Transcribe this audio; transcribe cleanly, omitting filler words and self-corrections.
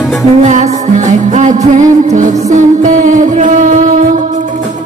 Last night I dreamt of San Pedro.